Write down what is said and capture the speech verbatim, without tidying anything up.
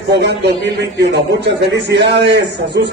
Expogan dos mil veintiuno. Muchas felicidades a sus